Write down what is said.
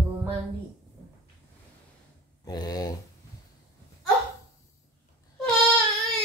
Belum mandi. Eh.